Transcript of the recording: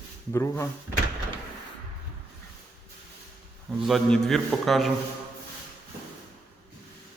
Друга. Задній двір покажу.